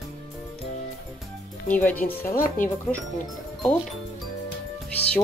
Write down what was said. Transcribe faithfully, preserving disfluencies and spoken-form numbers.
Ни в один салат, ни в окрошку, никуда. Оп. Все.